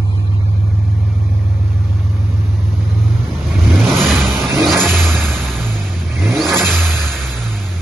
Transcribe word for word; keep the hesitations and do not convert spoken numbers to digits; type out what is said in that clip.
(no speech)